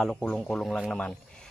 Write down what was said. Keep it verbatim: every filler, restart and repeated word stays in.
Kulong-kulong lang naman.